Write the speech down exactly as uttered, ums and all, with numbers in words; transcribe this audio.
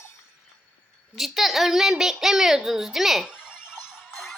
Cidden ölmemi beklemiyordunuz, değil mi?